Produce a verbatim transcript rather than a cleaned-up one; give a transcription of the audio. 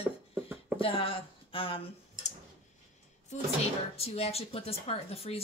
The um, FoodSaver to actually put this part in the freezer.